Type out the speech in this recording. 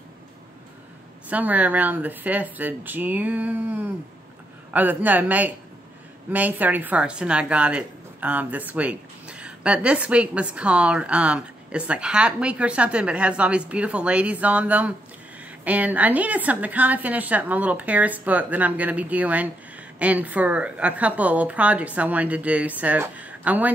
Somewhere around the 5th of June, or the, no, May 31st, and I got it this week. But this week was called, it's like Hat Week or something, but it has all these beautiful ladies on them. And I needed something to kind of finish up my little Paris book that I'm going to be doing, and for a couple of little projects I wanted to do. So I wanted